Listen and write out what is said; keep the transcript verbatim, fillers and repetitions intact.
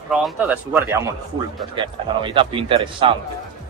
Front, adesso guardiamo il full perché è la novità più interessante.